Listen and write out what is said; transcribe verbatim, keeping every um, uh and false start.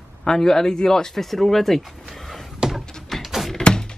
And your L E D lights fitted already.